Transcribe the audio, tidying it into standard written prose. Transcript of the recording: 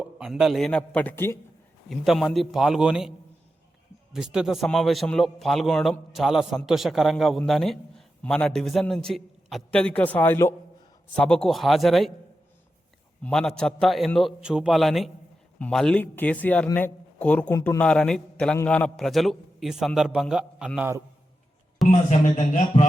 అండ లేనప్పటికీ ఇంతమంది పాల్గొని విస్తృత సమావేశంలో పాల్గొనడం చాలా సంతోషకరంగా ఉందని, మన డివిజన్ నుంచి అత్యధిక స్థాయిలో సభకు హాజరై మన చెత్త ఏందో చూపాలని, మళ్ళీ కేసీఆర్నే కోరుకుంటున్నారని తెలంగాణ ప్రజలు ఈ సందర్భంగా అన్నారు. కుటుంబ సమేతంగా.